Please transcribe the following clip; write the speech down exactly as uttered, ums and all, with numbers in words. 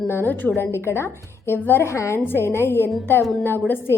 చూడండి ఇక్కడ ఎవరి హ్యాండ్స్ అయినా ఎంత ఉన్నా కూడా సేమ్.